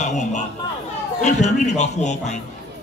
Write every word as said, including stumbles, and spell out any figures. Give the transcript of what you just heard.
Wɔn ma ehwɛ wi ni bafo wɔ kwan.